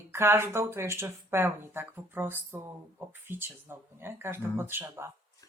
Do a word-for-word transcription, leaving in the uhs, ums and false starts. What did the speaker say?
Każdą to jeszcze w pełni, tak po prostu obficie znowu, nie? Każda Mhm. potrzeba.